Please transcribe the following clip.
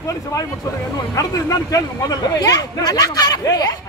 Police வாய் மட்டும் சொல்லுங்க, நடந்தது என்னன்னு கேளுங்க முதல்ல. ஏன்?